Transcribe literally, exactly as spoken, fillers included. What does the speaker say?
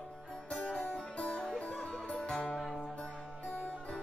(no speech)